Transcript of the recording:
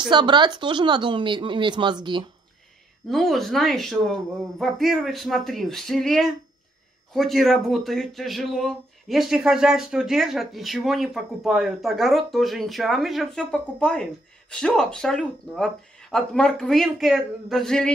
Собрать тоже надо иметь мозги. Ну, знаешь, во-первых, смотри, в селе хоть и работают тяжело, если хозяйство держат, ничего не покупают, огород тоже ничего, а мы же все покупаем, все абсолютно, от морквинки до зелени.